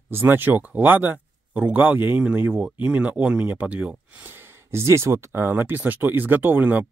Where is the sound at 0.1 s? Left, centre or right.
Right.